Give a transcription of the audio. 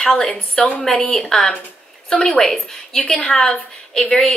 Palette in so many ways. You can have a very